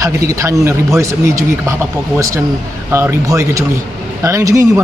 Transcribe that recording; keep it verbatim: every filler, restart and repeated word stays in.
Ha ki than Ri Bhoi ni jungi ke ba po Western Ri Bhoi ke jungi. Nalang jungi.